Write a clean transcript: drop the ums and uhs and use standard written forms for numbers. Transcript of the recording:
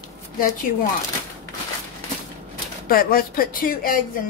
that you want. But let's put 2 eggs in.